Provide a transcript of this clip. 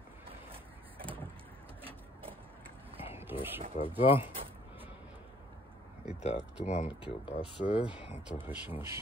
Proszę bardzo. I tak, tu mamy kiełbasę. Trochę się musi.